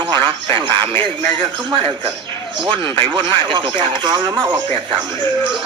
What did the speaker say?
พ่อเนาะ83แม่ เลขไหนก็ขึ้นมาแล้วกัน วนไปวนมา ออก จะตก 82แล้วมาออก83